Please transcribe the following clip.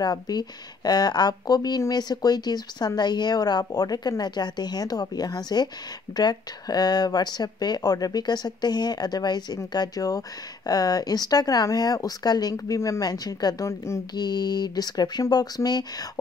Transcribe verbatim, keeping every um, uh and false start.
आप भी आपको भी इनमें से कोई चीज़ पसंद आई है और आप ऑर्डर करना चाहते हैं तो आप यहाँ से डायरेक्ट व्हाट्सएप पे ऑर्डर भी कर सकते हैं। अदरवाइज़ इनका जो इंस्टाग्राम है उसका लिंक भी मैं मेंशन कर दूँगी डिस्क्रिप्शन बॉक्स में।